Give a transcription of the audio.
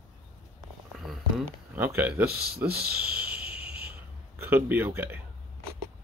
Okay, this could be okay.